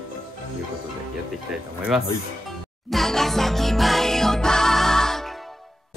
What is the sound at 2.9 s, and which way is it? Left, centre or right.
Music, centre.